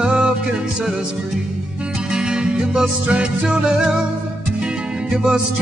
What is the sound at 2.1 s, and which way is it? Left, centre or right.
Music, centre.